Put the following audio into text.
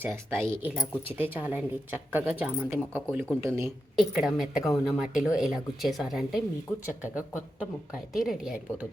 చేస్తాయి. ఇలా గుచ్చితే చాలండి, చక్కగా చామంతి మొక్క కోలుకుంటుంది. ఇక్కడ మెత్తగా ఉన్న మట్టిలో ఎలా గుచ్చేసారంటే మీకు చక్కగా కొత్త మొక్క అయితే రెడీ అయిపోతుంది.